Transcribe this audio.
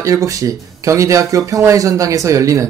7시 경희대학교 평화의 전당에서 열리는.